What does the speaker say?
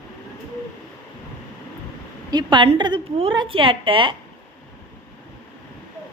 நீ பண்ணுறது பூரா சேட்டை.